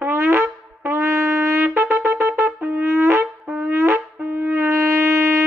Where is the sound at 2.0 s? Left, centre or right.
Right.